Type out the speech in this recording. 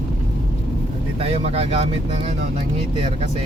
Hindi tayo makagamit ng heater kasi.